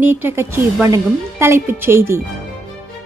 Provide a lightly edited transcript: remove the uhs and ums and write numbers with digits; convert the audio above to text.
முன்னேற்ற கட்சி வழங்கும் தலைப்புச் செய்தி.